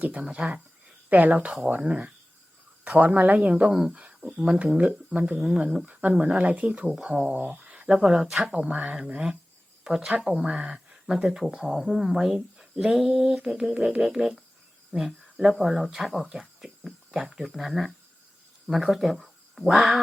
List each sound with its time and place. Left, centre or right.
0.0 s speech: right
9.8 s speech: centre
10.4 s speech: centre